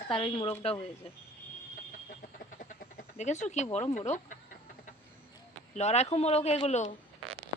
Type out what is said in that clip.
তার ওই মোরগটাও হয়েছে। দেখেছো কি বড় মোরগ, লড়াকু মোরগ এগুলো।